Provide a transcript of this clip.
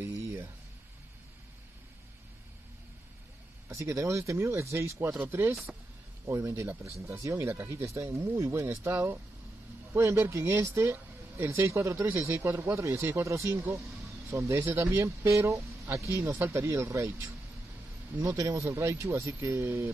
Dividida. Así que tenemos este Mew, el 643. Obviamente la presentación y la cajita está en muy buen estado. Pueden ver que en este, el 643, el 644 y el 645 son de este también, pero aquí nos faltaría el Raichu. No tenemos el Raichu, así que